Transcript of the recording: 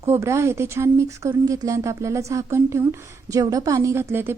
खोबरं आहे ते छान मिक्स करून घेतल्यानंतर आपल्याला झाकण ठेवून जेवढं पाणी घातलं ते.